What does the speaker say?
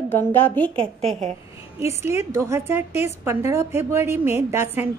गंगा भी कहते हैं। इसलिए 2023 15 फरवरी में द